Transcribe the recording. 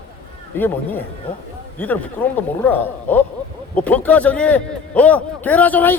이게 뭐니? 어? 니들 부끄러움도 모르나? 어? 뭐 법과 정의? 어? 개나 줘라. 이.